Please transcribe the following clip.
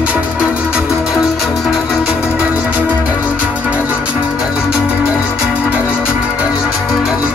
(no speech)